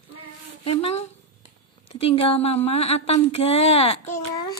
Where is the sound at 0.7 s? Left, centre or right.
Left.